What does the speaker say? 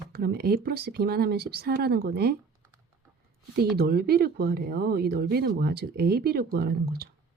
그러면 A 플러스 B만 하면 14라는 거네. 그때 이 넓이를 구하래요. 이 넓이는 뭐야? 즉 AB를 구하라는 거죠.